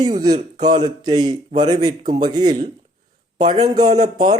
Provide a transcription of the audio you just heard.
இலையுதிர் காலத்தை வரவேற்கும் வகையில் பழங்கால.